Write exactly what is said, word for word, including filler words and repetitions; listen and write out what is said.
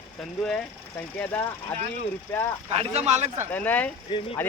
संधू आहे, संकेता, आधी रुपया. गाडीचा मालक सांग. तनय आणि.